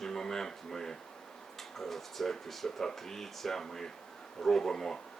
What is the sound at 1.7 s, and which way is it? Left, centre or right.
Speech, centre.